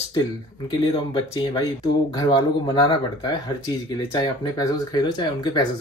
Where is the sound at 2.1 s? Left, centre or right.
Centre.